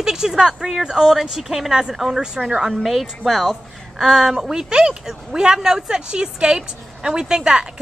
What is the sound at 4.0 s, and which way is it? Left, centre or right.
Speech, centre.